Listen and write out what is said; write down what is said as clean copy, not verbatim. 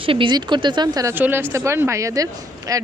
Visit করতে চান তারা চলে আসতে পারেন ভাইয়াদের।